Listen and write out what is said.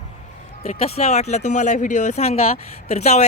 तर कसला वाटला तुम्हाला व्हिडिओ सांगा. तर जाऊया.